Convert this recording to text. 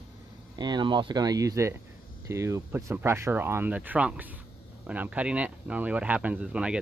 And I'm also going to use it to put some pressure on the trunks when I'm cutting it. Normally what happens is when I get